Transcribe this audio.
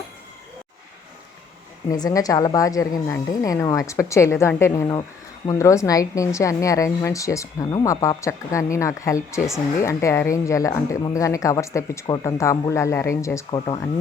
నిజంగా చాలా బాగా జరిగిందండి. నేను ఎక్స్పెక్ట్ చేయలేదు. అంటే నేను ముందు రోజు నైట్ నుంచి అన్ని అరేంజ్మెంట్స్ చేసుకున్నాను. మా పాప చక్కగా అన్నీ నాకు హెల్ప్ చేసింది. అంటే అరేంజ్ ఎలా అంటే ముందుగానే కవర్స్ తెప్పించుకోవటం, తాంబూలాలు అరేంజ్ చేసుకోవటం అన్నీ.